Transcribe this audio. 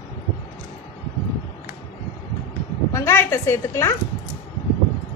வெங்காயத்தை சேர்த்துக்கலாம்.